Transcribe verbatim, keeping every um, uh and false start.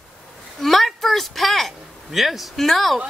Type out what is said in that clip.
My first pet. Yes. No.